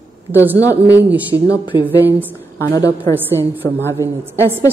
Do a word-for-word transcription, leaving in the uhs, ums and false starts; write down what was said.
does not mean you should not prevent another person from having it, especially.